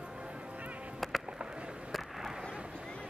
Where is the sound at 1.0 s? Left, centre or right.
Centre.